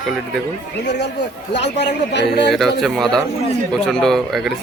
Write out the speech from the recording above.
Quality দেখুন। এই এটা হচ্ছে মাদা, প্রচণ্ড অ্যাগ্রেসিভ।